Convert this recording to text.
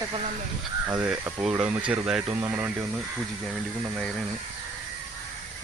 അതെ, അപ്പോൾ ഇവിടെ ഒന്ന് ചെറുതായിട്ടൊന്ന് നമ്മുടെ വണ്ടി ഒന്ന് പൂജിക്കാൻ വേണ്ടി കൊണ്ടുവന്നേക്കണേണ്.